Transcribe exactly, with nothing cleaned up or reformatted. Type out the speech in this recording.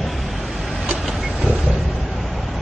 (no speech)